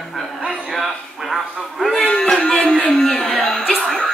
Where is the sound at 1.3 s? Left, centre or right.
Centre.